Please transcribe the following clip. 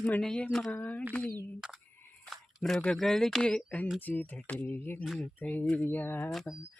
ಮನೆಯ ಮಾಡಿ ಮೃಗಗಳಿಗೆ ಅಂಜಿದಡೆ ಎಂತಯ್ಯ.